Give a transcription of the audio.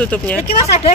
Tutupnya. Iki wis ada.